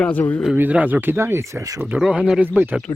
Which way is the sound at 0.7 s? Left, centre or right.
Right.